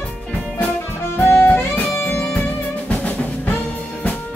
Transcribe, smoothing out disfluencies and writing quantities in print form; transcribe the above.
(no speech)